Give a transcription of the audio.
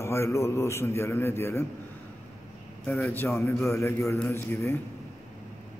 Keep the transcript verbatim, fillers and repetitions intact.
Hayırlı uğurlu olsun diyelim, ne diyelim. Evet, cami böyle gördüğünüz gibi.